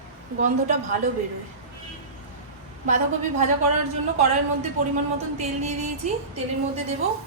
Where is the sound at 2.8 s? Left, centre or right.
Right.